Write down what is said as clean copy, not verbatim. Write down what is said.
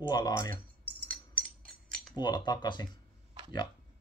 Puolaan ja Puola takaisin. Ja